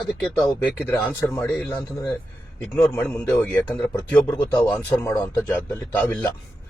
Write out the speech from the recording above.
ಅದಕ್ಕೆ ತಾವು ಬೇಕಿದ್ರೆ ಆನ್ಸರ್ ಮಾಡಿ, ಇಲ್ಲ ಅಂತಂದ್ರೆ ಇಗ್ನೋರ್ ಮಾಡಿ ಮುಂದೆ ಹೋಗಿ. ಯಾಕಂದ್ರೆ ಪ್ರತಿಯೊಬ್ಬರಿಗೂ ತಾವು ಆನ್ಸರ್ ಮಾಡುವಂತ ಜಾಗದಲ್ಲಿ ತಾವಿಲ್ಲ.